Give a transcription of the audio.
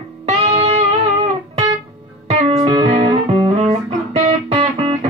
(no speech)